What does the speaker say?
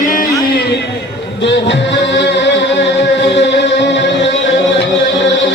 দেহ।